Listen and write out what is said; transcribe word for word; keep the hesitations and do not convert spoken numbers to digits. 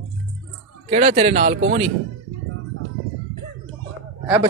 केड़ा तेरे नाल कौन ही?